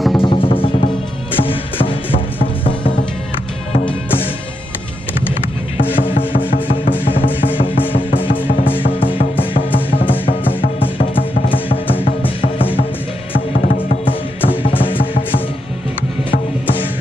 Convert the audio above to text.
(no speech)